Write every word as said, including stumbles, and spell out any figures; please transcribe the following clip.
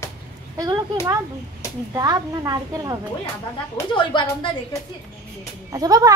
এগুলো কি মা ডাব না নারকেল হবে? ওই আদা ডাব, ওই যে ওই বারান্দায় রেখেছি। আচ্ছা বাবা।